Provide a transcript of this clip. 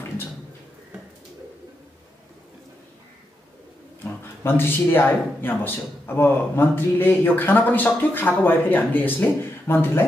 मन्त्री सिधै आयो, यहाँ बस्यो। अब मन्त्रीले यो खान पनि सक्थ्यो, खाएको भए फेरि हामीले यसले मन्त्रीलाई।